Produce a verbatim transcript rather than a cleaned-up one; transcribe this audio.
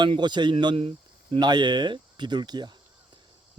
곳에 있는 나의 비둘기야.